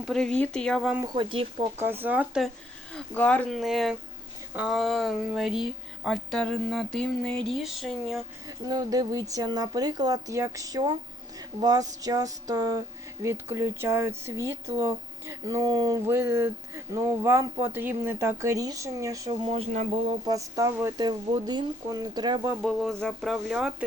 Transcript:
Привіт, я вам хотів показати гарне альтернативне рішення. Ну, дивіться, наприклад, якщо вас часто відключають світло, ну, вам потрібне таке рішення, щоб можна було поставити в будинку, не треба було заправляти.